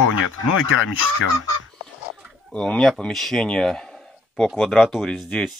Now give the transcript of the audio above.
Нет. Ну и керамический он. У меня помещение по квадратуре здесь.